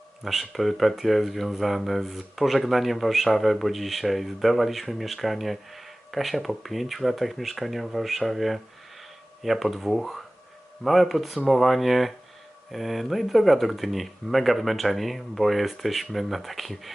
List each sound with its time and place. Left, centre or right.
0.3 s speech: centre